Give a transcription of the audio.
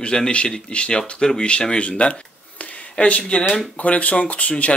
Üzerine yaptıkları bu işleme yüzünden. Evet, şimdi gelelim koleksiyon kutusunun içerisinde.